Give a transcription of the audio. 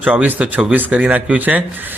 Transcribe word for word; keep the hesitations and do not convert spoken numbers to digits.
ચોવીસ તો છવ્વીસ કરી નાખ્યું છે.